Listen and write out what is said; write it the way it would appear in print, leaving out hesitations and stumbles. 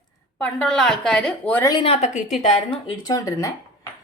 പണ്ടുള്ള ആൾക്കാർ ഉരളിനകത്തൊക്കെ ഇട്ടിട്ടായിരുന്നു ഇടിച്ചുകൊണ്ടിരുന്നത്.